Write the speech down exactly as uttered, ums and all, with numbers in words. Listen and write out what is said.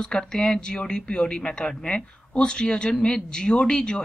करते हैं GOD POD method में, उस रिएजेंट में जीओडी जो।